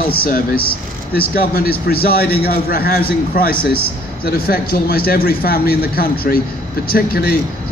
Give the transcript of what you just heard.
Health Service, this government is presiding over a housing crisis that affects almost every family in the country, particularly